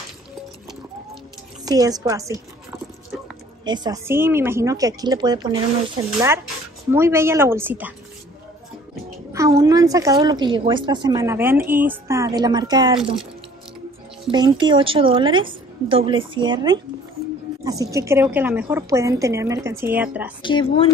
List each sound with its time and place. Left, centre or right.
1.6 s a woman's voice: centre
3.6 s a woman's voice: centre
6.9 s a woman's voice: centre
9.3 s a woman's voice: centre
14.3 s a woman's voice: centre
20.4 s speech: centre